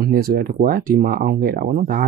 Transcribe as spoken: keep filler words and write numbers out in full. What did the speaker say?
နှစ်ဆိုတဲ့တကွက်ဒီမှာအောင်ခဲ့တာပေါ့နော်ဒါ။